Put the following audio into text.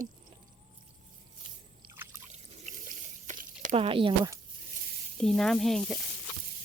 ปลาเอียงวะ ตีน้ำแห้งแท้